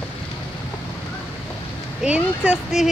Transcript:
Inces di.